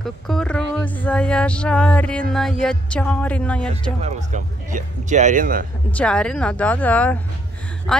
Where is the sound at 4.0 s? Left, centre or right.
Right.